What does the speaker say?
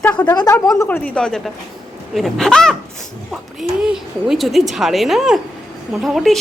দেখো দেখো, তার বন্ধ করে দিই দরজাটা। বাপরে, ওই যদি ঝাড়ে না মোটামুটি।